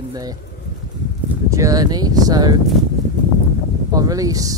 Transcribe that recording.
The journey, so I'll release.